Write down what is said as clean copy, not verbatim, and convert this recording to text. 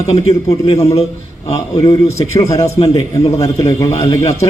Committee റിപ്പോർട്ടിൽ നമ്മൾ ഒരു സെക്ഷൽ ഹരാസ്മെൻറ്റ് എന്നുള്ള തരത്തിലേക്കുള്ള അല്ലെങ്കിൽ അത്തരം.